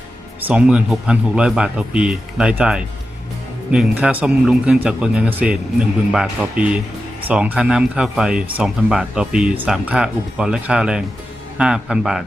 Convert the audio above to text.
26,600 บาทต่อปี รายจ่าย 1. ค่าซ่อมบำรุงเครื่องจักรกลการเกษตร 10,000 บาทต่อปี 2. ค่าน้ำค่าไฟ 2,000 บาทต่อปี 3. ค่าอุปกรณ์และค่าแรง 5,000 บาท